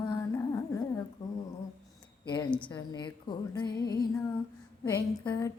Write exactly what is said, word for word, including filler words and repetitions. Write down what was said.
మనలకు ఎంచని కుడైన Venkata.